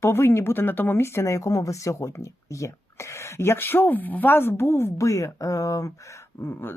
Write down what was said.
Повинні бути на тому місці, на якому ви сьогодні є. Якщо у вас був би